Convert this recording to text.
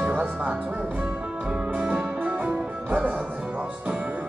She was my twin. But I went across the bridge.